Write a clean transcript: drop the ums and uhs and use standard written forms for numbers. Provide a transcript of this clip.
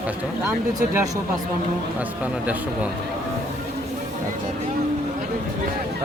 Customer? দাম দিচ্ছে 150, 55। 55, 150 পর্যন্ত। আচ্ছা।